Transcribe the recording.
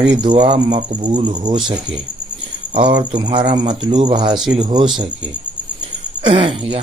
दुआ मकबूल हो सके और तुम्हारा मतलूब हासिल हो सके।